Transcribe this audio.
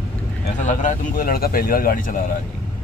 ऐसा लग रहा है तुमको ये लड़का पहली बार गाड़ी चला रहा है।